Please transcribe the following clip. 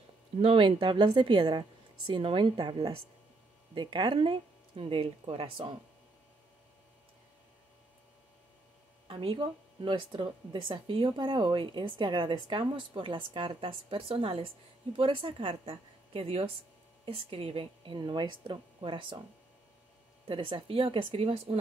No en tablas de piedra, sino en tablas de carne del corazón. Amigo, nuestro desafío para hoy es que agradezcamos por las cartas personales y por esa carta que Dios escribe en nuestro corazón. Te desafío a que escribas una